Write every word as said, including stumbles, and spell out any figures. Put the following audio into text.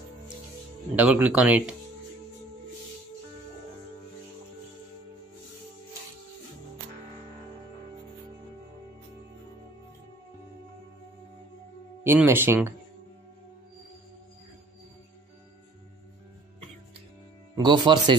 Double click on it. In meshing, go for